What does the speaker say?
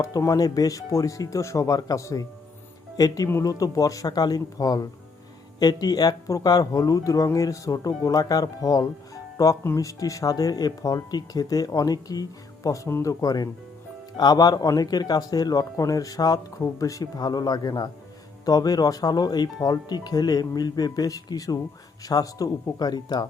বর্তমানে বেশ পরিচিত সবার কাছে। এটি মূলত বর্ষাকালীন ফল। এটি এক প্রকার হলুদ রঙের ছোট গোলাকার ফল। টক মিষ্টি স্বাদের এ ফলটি খেতে অনেকেই পছন্দ করেন। আবার অনেকের কাছে লটকনের স্বাদ খুব বেশি ভালো লাগে না। তবে রসালো এই ফলটি খেলে মিলবে বেশ কিছু স্বাস্থ্য উপকারিতা।